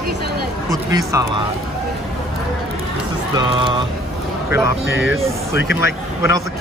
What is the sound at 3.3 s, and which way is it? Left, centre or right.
Speech, centre.